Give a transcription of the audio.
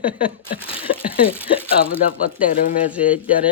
આ બધા પત્તે રમે છે અત્યારે.